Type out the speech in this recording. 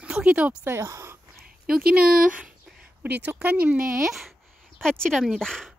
포기도 없어요. 여기는 우리 조카님네 밭이랍니다.